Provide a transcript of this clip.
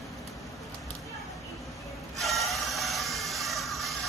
(no speech)